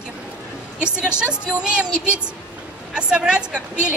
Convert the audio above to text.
И в совершенстве умеем не пить, а соврать, как пили.